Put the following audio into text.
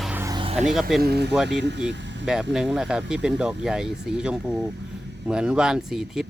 อันนี้ก็เป็นบัวดินอีกแบบหนึ่งนะครับ ที่เป็นดอกใหญ่สีชมพู เหมือนว่านสีทิศ